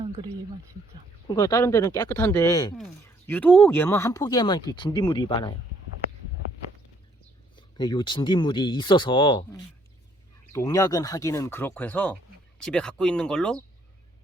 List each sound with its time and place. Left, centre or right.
1.3 s speech: centre
7.5 s speech: centre